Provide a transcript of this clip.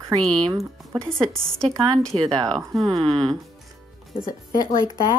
Cream. What does it stick onto though? Does it fit like that?